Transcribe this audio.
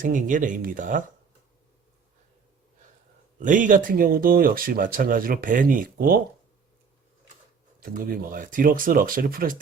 생긴 게 레이입니다. 레이 같은 경우도 역시 마찬가지로 밴이 있고 등급이 뭐가요? 디럭스, 럭셔리,